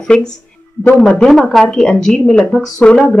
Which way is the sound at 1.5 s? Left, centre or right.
Centre.